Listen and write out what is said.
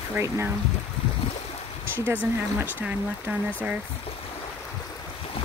Right now. She doesn't have much time left on this earth.